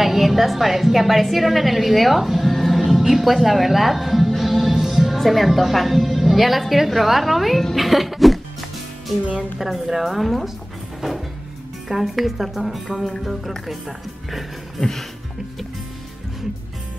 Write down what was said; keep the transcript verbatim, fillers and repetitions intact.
Galletas que aparecieron en el video y pues la verdad se me antojan. ¿Ya las quieres probar, Romy? Y mientras grabamos, Calfi está comiendo croquetas.